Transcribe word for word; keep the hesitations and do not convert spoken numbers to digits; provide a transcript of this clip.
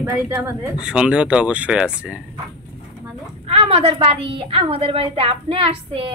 বাড়িটা আমাদের। সন্দেহ তো অবশ্যই আছে। মানে আমাদের বাড়ি, আমাদের বাড়িতে আপনি আসছেন।